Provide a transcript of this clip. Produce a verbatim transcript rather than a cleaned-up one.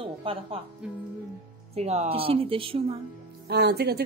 我画的画。嗯，这个。这心里的书吗？嗯，这个这。